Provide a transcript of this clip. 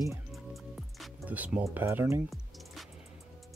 With the small patterning.